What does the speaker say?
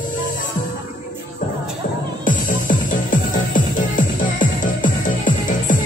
(no speech)